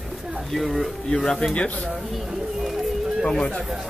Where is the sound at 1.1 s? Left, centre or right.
Centre.